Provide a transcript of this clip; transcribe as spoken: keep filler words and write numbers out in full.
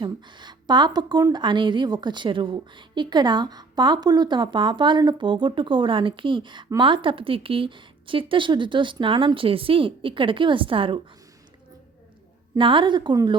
పాపకుండ్ అనేది ఒక చెరువు. ఇక్కడ పాపులు తమ పాపాలను పోగొట్టుకోవడానికి మా తపతికి చిత్తశుద్ధితో స్నానం చేసి ఇక్కడికి వస్తారు. నారదకుండ్లో.